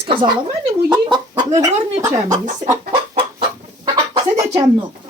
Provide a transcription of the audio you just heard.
Сказала, в мене мої легорни чемні. Сиди чемно.